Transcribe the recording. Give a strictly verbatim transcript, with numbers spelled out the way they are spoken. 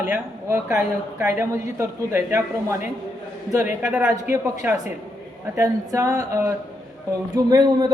आल्या व काय कायद्यामध्ये जी तरतूद आहे त्याप्रमाणे जर एखादा राजकीय पक्ष असेल, त्यांचा अ, जो मेन उमेदवार.